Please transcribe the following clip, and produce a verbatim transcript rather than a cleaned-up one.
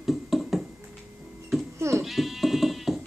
Hmm.